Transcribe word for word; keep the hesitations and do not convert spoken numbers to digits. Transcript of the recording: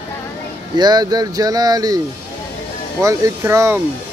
Ya dzal jalali wal ikram.